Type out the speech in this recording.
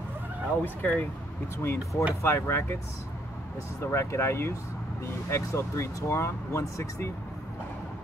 I always carry between 4 to 5 rackets. This is the racket I use, the XO3 Toron 160.